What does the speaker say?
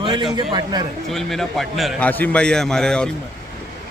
सोहेल इनके पार्टनर है। सोहेल मेरा पार्टनर है। हाशिम भाई है हमारे और।